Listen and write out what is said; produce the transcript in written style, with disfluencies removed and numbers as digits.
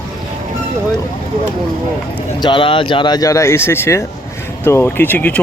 যারা যারা যারা এসেছে, তো কিছু কিছু।